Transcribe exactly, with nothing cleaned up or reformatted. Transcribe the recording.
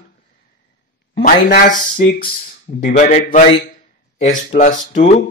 minus six divided by s plus two.